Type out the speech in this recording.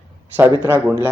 Savitra Gundla.